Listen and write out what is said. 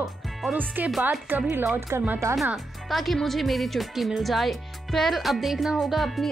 और उसके बाद कभी लौट कर मत आना ताकि मुझे मेरी चुटकी मिल जाए। फिर अब देखना होगा अपनी।